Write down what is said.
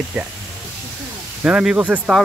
That. Bien amigos, esta.